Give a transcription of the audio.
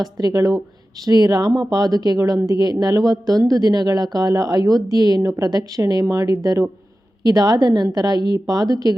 ಶಾಸ್ತ್ರಿಗಳು ಶ್ರೀರಾಮ ಪಾದುಕೆಗಳೊಂದಿಗೆ 41 ದಿನಗಳ ಕಾಲ ಅಯೋಧ್ಯೆಯನ್ನು ಪ್ರದಕ್ಷಿಣೆ ಮಾಡಿದ್ದರು. ಇದಾದ ನಂತರ ಈ ಪಾದುಕೆ.